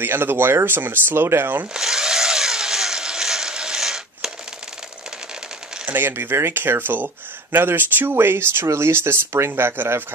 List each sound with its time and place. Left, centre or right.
0.0 s speech: right
1.7 s chainsaw: centre
5.9 s speech: right